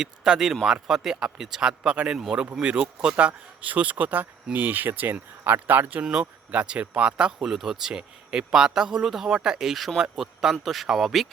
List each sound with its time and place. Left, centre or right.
0.0 s speech: centre
3.2 s speech: right
6.1 s speech: right
7.5 s speech: centre